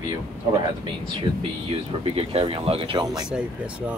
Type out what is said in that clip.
Overhead bins should be used for bigger carry-on luggage only. Isso aí, pessoal.